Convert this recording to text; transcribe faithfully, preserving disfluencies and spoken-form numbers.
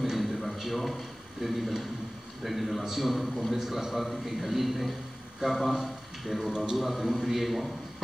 Mediante bacheo, renivelación con mezcla asfáltica y caliente, capa de rodadura de un riego.